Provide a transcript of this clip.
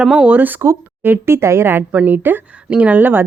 அப்புறமா ஒரு ஸ்கூப் கெட்டி தயிர் ஆட் பண்ணிவிட்டு நீங்கள் நல்லா.